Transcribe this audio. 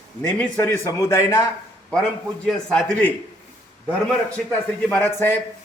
નેમીશ્વરી સમુદાયના પરમ પૂજ્ય સાધ્વી ધર્મરક્ષિતા શ્રીજી મહારાજ સાહેબ.